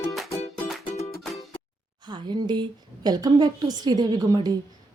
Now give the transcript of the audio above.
Hi అండి, welcome back to Sridevi Gummadi.